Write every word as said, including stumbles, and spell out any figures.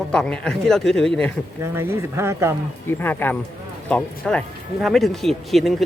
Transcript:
กล่องเนี่ย ที่เราถือถืออยู่เนี่ย ยางใน ยี่สิบห้า กรัม ยี่ห้ากรัมสองเท่าไหร่ยี่ห้าไม่ถึงขีดขีดหนึ่งคือ